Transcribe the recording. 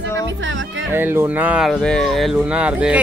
El lunar de.